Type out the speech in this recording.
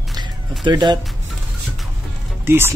After that, this